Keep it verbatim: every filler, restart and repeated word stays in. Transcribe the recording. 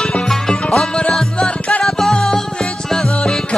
Amr Anvar Qarabog' hech nadori.